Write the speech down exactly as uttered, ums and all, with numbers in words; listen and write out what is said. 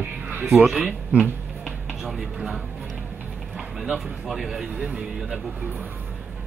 Ou autre. Des sujets, Hmm. J'en ai plein. Maintenant, il faut pouvoir les réaliser, mais il y en a beaucoup. Ouais.